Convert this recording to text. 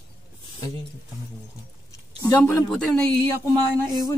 Ayun, tanga ko. Diyan po lang po tayo nahihiya kumain ng ewan.